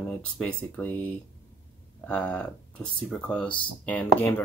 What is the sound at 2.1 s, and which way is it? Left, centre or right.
Speech, centre.